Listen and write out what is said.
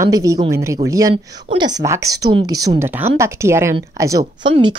Darmbewegungen regulieren und das Wachstum gesunder Darmbakterien, also vom